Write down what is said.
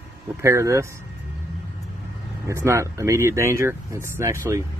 Repair this. It's not immediate danger. It's actually